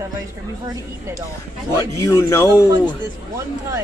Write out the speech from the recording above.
Have ice cream. You've already eaten it all. But you know this one time.